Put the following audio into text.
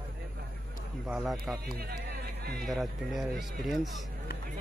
बाला काफ़ी दराज player, experience.